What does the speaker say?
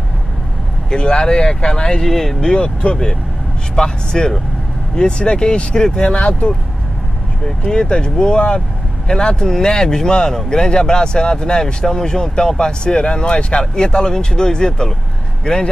Aquele lá é canais do YouTube, os parceiros. E esse daqui é inscrito, Renato. Deixa eu ver aqui, tá de boa. Renato Neves, mano. Grande abraço, Renato Neves. Tamo juntão, parceiro. É nóis, cara. Ítalo 22, Ítalo. Grande